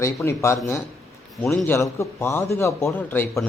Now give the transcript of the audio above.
Try பண்ணி பாருங்கள். முடிஞ்ச அளவுக்கு பாதுகாப்போடு ட்ரை பண்ணுங்கள்.